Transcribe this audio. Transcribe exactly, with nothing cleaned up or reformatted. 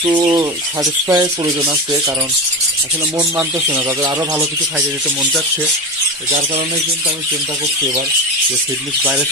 একটু স্যাটিসফাই প্রয়োজন আছে, কারণ আসলে মন মানতেছে না, তাদের আরো ভালো কিছু খাইতে দিতে মন চাচ্ছে। যার কারণে কিন্তু আমি চিন্তা করছি এবার যে ফিটনেস বাইরে।